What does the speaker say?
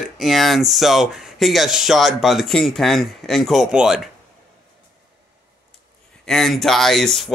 And so he gets shot by the Kingpin in cold blood and dies.